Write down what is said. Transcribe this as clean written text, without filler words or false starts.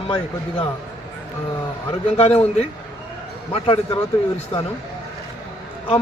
అమ్మాయి కొద్దిగా ఆరోగ్యంగానే ఉంది. మాట్లాడిన తర్వాత వివరిస్తాను.